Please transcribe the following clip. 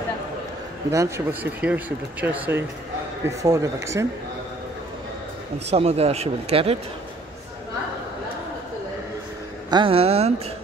And then she will sit here, see the chair say before the vaccine. And somewhere there she will get it. And